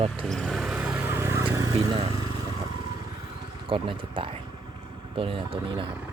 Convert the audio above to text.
อดถึงปีหน้านะครับ ก็น่าจะตาย ตัวนี้นะ ตัวนี้นะครับ